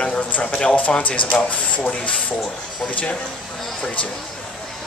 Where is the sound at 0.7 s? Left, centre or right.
Left.